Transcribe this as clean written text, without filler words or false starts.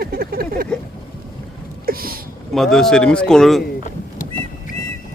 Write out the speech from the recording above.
Madhuvassery miss call.